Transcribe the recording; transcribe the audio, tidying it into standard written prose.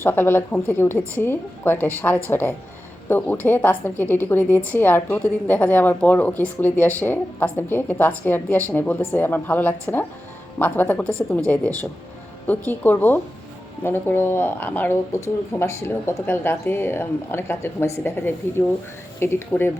সকালবেলা ঘুম থেকে উঠেছি কয়টায়? 6:30টায়। তো উঠে তাসনিমকে রেডি করে দিয়েছি। আর প্রতিদিন দেখা যায় আমার বর ওকে স্কুলে দিয়ে আসে তাসনিমকে, কিন্তু আজকে আর দিয়ে আসেনি। বলতেছে আমার ভালো লাগছে না, মাথা ব্যথা করতেছে, তুমি যাই দিয়ে এসো। তো কী করব, মনে করো আমারও প্রচুর ঘুম আসছিল গতকাল রাতে, অনেক রাত্রে ঘুমাইছি। দেখা যায় ভিডিও এডিট করে।